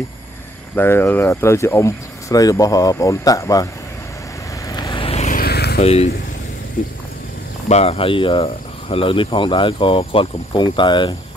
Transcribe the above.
ដែលត្រូវជាអ៊ំស្រីរបស់ប្អូនតាក់បាទហើយបាទហើយឥឡូវនេះផងដែរក៏គាត់កំពុងតែ។